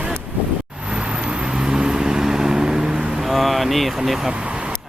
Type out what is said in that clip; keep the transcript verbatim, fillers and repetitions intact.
อ่า นี่คันนี้ครับ